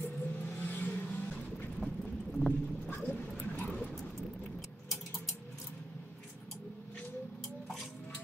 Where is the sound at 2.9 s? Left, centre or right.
Left.